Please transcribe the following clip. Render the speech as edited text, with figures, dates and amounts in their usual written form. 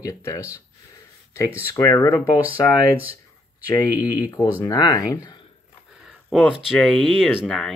Get this. Take the square root of both sides. JE equals 9. Well, if JE is 9,